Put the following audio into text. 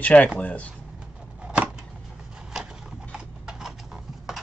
Checklist.